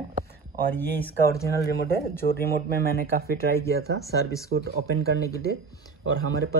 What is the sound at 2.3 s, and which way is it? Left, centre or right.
Speech, left.